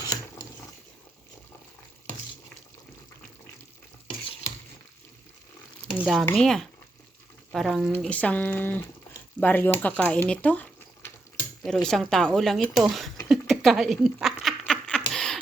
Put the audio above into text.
Ang dami ah. Parang isang baryong kakain ito. Pero isang tao lang ito kakain.